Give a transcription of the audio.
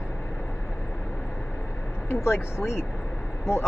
It's like sweet. Well,